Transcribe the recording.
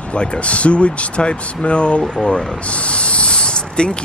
Like a sewage type smell or a stinky.